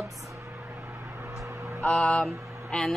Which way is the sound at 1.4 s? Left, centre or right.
Right.